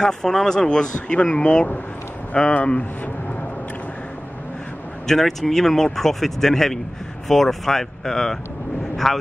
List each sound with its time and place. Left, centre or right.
0.0 s speech: centre
5.0 s speech: centre